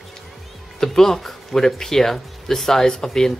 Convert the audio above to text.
The block would appear the size of the